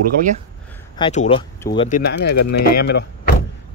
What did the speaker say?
Rồi các bác nhé. Hai chủ rồi, chủ gần Tiên Lãng này, gần nhà em rồi.